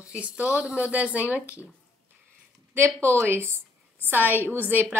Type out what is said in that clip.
Fiz todo o meu desenho aqui. Depois, usei para